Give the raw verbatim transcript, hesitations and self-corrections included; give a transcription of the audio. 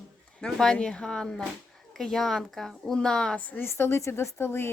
Добрий Пані Ганна, киянка, у нас зі столиці до столиці.